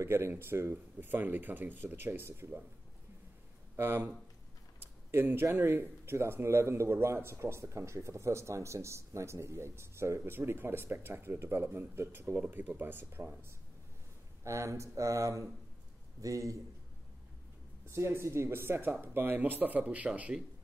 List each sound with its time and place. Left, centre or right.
0.0 s a man's voice: right
3.7 s a man's voice: right
5.1 s a man's voice: right
14.4 s a man's voice: right
17.8 s a man's voice: right